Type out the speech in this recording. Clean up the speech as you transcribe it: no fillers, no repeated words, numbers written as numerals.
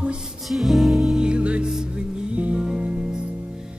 Опустилась вниз.